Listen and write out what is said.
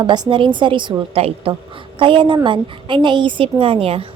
Lumabas na rin sa resulta ito. Kaya naman ay naisip nga niya.